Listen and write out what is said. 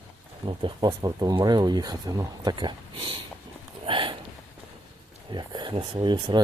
Ну, техпаспортом в МРЕО їхати, ну таке. Як на свою сраку.